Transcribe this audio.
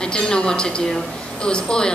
I didn't know what to do. It was oil.